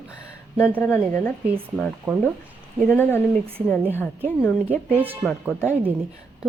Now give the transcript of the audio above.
ನಂತರ ನಾನು ಇದನ್ನು ಪೀಸ್ ಮಾಡಿಕೊಂಡು ಇದನ್ನು ನಾನು ಮಿಕ್ಸಿನಲ್ಲಿ ಹಾಕಿ ನುಣ್ಣಗೆ ಪೇಸ್ಟ್ ಮಾಡ್ಕೋತಾ ಇದ್ದೀನಿ.